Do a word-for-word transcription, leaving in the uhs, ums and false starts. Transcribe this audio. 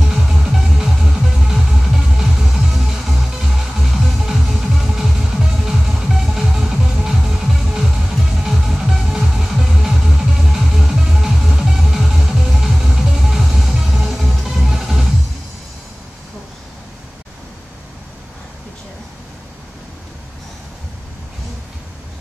Cool. Good shit.